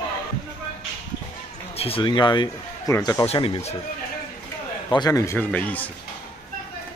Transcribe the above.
其实应该不能在包厢里面吃，包厢里面吃没意思。